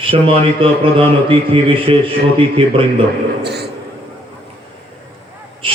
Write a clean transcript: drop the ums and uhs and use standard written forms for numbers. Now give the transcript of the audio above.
সম্মানিত প্রধান অতিথি, বিশেষ অতিথিবৃন্দ।